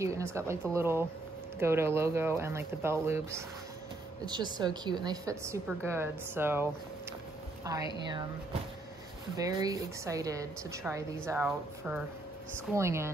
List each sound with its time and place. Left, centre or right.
0.0 s a woman's voice: centre
9.6 s a woman's voice: centre